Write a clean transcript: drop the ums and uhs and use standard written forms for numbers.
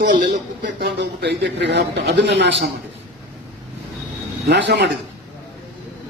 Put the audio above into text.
ಅಲ್ಲೆಲ್ಲ ಕುಪ್ಪೆ ತಗೊಂಡು ಹೋಗ್ಬಿಟ್ಟು 5 ಎಕರೆಗೆ ಹಾಕ್ಬಿಟ್ಟು ಅದನ್ನ ನಾಶ ಮಾಡಿದ್ರು.